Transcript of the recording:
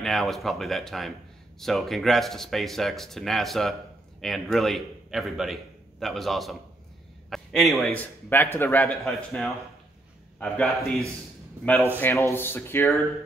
Now is probably that time. So congrats to SpaceX, to NASA, and really everybody. That was awesome. Anyways, back to the rabbit hutch now. I've got these metal panels secured.